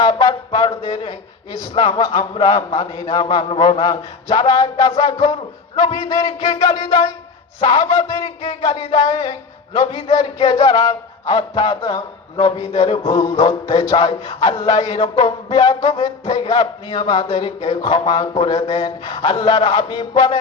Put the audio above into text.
বাটপারদের ইসলাম আমরা মানি না, মানব না। যারা গাঁজাখোর নবীদেরকে গালি দেয়, সাহাবাদেরকে গালি দেয়, নবীদেরকে যারা অর্থাৎ নবীদের ভুল ধরতে চায়, আল্লাহ এরকম বেয়াদবের থেকে আপনি আমাদেরকে ক্ষমা করে দেন। আল্লাহর হাবিব বলেন।